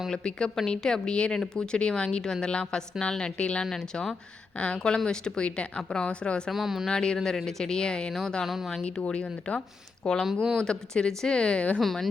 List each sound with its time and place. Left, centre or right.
0.1 s a woman's voice: centre
4.5 s speech: left
6.5 s speech: centre
6.8 s a woman's voice: centre
8.4 s speech: centre
8.7 s a woman's voice: centre
11.8 s speech: centre